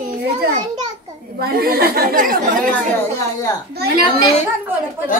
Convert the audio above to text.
Ya.